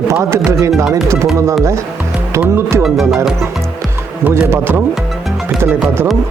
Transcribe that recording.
பார்த்துட்டு இருக்க இந்த அனைத்து பொருளும் தாங்க 99,000. பூஜை பாத்திரம், பித்தளை பாத்திரம்.